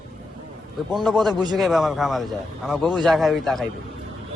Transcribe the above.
ওই 15 পদের ভুসি খাইবে আমার খামারে যায়, আমার গরু যা খায় ওই তা খাইবে।